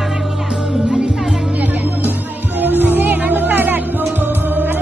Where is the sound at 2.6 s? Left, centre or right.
Right.